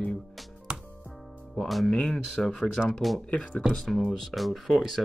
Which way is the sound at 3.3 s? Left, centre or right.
Left.